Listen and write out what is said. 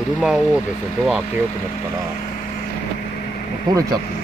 車をですね、ドア開けようと思ったら、もう取れちゃって。